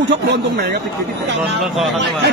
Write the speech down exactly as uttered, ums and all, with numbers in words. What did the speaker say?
ชกโดนตรงไหนครับที่ โดนต้นคอครับ